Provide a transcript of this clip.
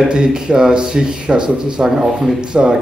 Sich sozusagen auch mit